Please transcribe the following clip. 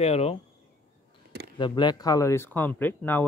Arrow, the black color is complete. Now